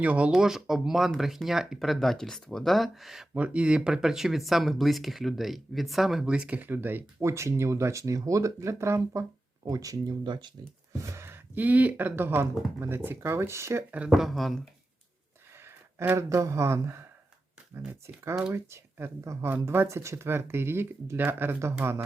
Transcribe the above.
Нього ложь, обман, брехня і предательство. Да? І причому від самих близьких людей. Від самих близьких людей. Очень неудачный год для Трампа. Очень неудачный. І Ердоган. Мене цікавить ще Ердоган. Ердоган. Мене цікавить Ердоган. 24-й рік для Ердогана.